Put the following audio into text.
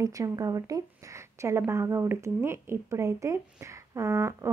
ఇచ్చాం కాబట్టి చాలా బాగా ఉడికింది. ఇప్పుడైతే.